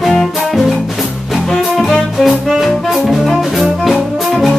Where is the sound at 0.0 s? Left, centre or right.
Centre.